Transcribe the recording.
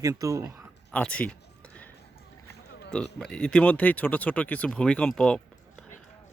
কিন্তু আছি। তো ইতিমধ্যেই ছোট ছোট কিছু ভূমিকম্প।